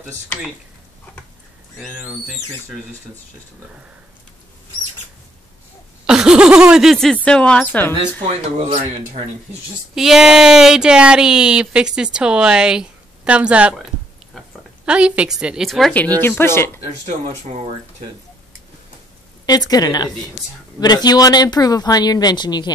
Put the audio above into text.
The squeak, and it'll decrease the resistance just a little. Oh, this is so awesome. At this point, the wheels aren't even turning. He's just... Yay, Daddy! Fixed his toy. Thumbs up. Halfway. Halfway. Oh, he fixed it. It's working. He can push it. There's still much more work to... It's good enough. But if you want to improve upon your invention, you can.